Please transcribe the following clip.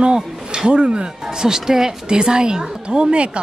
のフォルム、そしてデザイン、透明感。